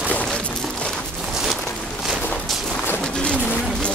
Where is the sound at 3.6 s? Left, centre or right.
Centre.